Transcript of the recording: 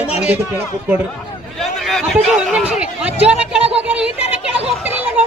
ನನ್ ಜೊತೆ ಕೆಳಗ್ ಕೂತ್ಕೊಳ್ರಿ. ಅಪ್ಪಾಜಿ, ಒಂದ್ ನಿಮಿಷ ರೀ. ಅಜ್ಜೋರ ಕೆಳಗ್ ಹೋಗ್ಯಾರ, ಈ ತರ ಕೆಳಗ್ ಹೋಗ್ತಿರಿಲ್ಲ.